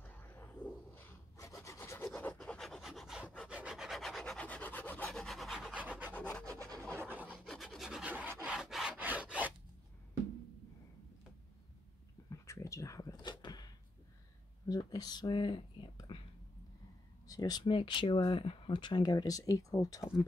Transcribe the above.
Which way did I have it? Was it this way? Yep. So just make sure, I'll try and get it as equal top and